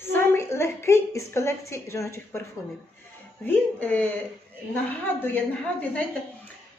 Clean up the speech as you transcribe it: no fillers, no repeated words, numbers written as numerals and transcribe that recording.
Самий легкий із колекції жіночих парфумів. Він нагадує, знаєте,